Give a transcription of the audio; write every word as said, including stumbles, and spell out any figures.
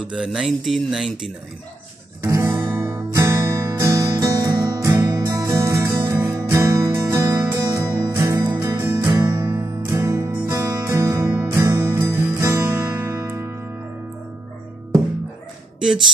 The nineteen ninety-nine. It's